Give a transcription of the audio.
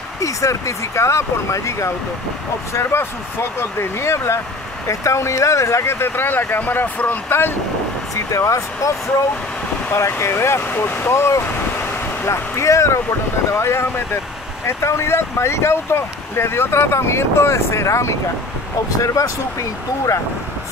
Y certificada por Magic Auto. Observa sus focos de niebla. Esta unidad es la que te trae la cámara frontal si te vas off-road, para que veas por todas las piedras o por donde te vayas a meter. Esta unidad Magic Auto le dio tratamiento de cerámica. Observa su pintura.